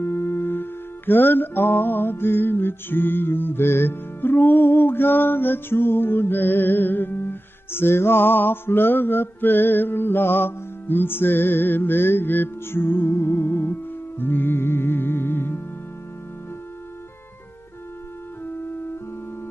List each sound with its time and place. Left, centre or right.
0.0 s music: left
18.4 s organ: left